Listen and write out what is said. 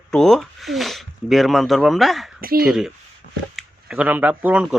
Two, B এর মান ধরবো আমরা থ্রি। এখন আমরা পূরণ করব।